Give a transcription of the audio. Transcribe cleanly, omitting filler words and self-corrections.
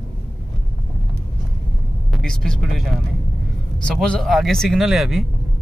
20 पे स्पीड में चलाना है। सपोज आगे सिग्नल है अभी।